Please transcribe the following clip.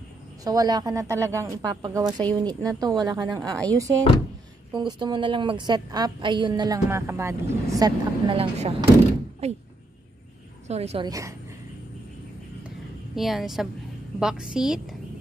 So, wala ka na talagang ipapagawa sa unit na to. Wala ka nang aayusin. Kung gusto mo na lang mag-set up, ayun na lang mga kabady. Set up na lang siya. Ay! Sorry, sorry. Yan, sa back seat.